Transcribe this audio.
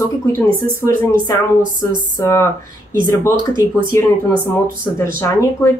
Които не са свързани само с изработката и пласирането на самото съдържание, което